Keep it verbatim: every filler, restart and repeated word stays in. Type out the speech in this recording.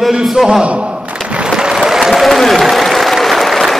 Corneliusz Sochan. Witamy.